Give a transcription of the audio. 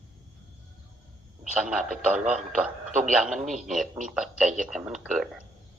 สามารถไปต่อรองตั๊ว ทุกอย่างมันมีเหตุมีปัจจัยเฮ็ดให้มันเกิด